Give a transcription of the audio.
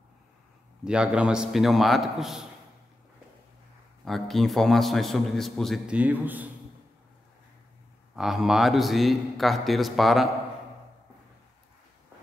Diagramas pneumáticos. Aqui informações sobre dispositivos, armários e carteiras para.